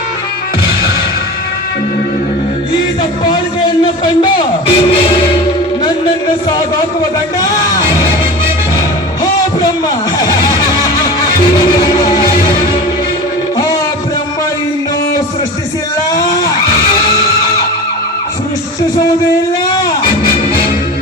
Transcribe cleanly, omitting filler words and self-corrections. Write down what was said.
ಈ ದಬ್ಬಾಳಿಕೆಯನ್ನು ಕಂಡು ನನ್ನನ್ನು ಸಾಗಾಕುವ ಗಂಡ ಆ ಬ್ರಹ್ಮ, ಆ ಬ್ರಹ್ಮ ಇನ್ನೂ ಸೃಷ್ಟಿಸಿಲ್ಲ, ಸೃಷ್ಟಿಸುವುದೇ ಇಲ್ಲ.